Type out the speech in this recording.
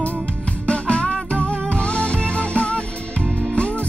No, I don't wanna be the one who's